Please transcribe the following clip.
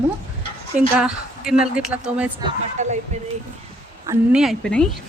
ఇంకా గిన్నెలు గిట్లా తోమేసిన, బట్టలు అయిపోయినాయి, అన్నీ అయిపోయినాయి.